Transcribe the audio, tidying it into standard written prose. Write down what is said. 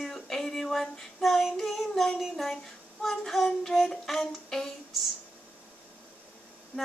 81, 90, 99, 108.